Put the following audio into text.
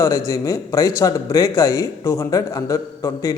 ஆவரேஜையுமே price chart break ஆகி 200 and 20.